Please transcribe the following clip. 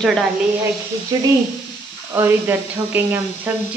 चढ़ा ली है खिचड़ी और इधर छोकेंगे हम सब्जी।